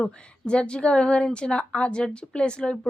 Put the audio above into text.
జడ్జిగా వ్యవహరించిన ఆ జడ్జి ప్లేస్లో ఇప్పుడు.